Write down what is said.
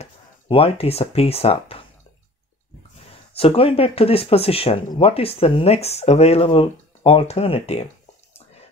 White is a piece up. So going back to this position, what is the next available alternative?